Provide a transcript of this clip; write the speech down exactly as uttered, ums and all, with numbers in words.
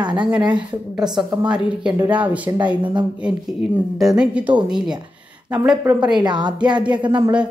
ഞാനങ്ങനെ ഡ്രസ്സൊക്കെ മാറിയിരിക്കേണ്ട ഒരു ആവശ്യം ഉണ്ടായിന്ന് എനിക്ക് ഉണ്ടെന്ന് എനിക്ക് തോന്നിയില്ല. നമ്മളെപ്പോഴും പറയില്ല, ആദ്യം ആദ്യമൊക്കെ നമ്മൾ.